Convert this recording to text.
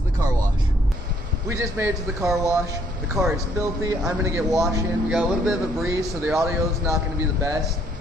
The car wash. We just made it to the car wash. The car is filthy. I'm gonna get washed in. We got a little bit of a breeze, so the audio is not gonna be the best.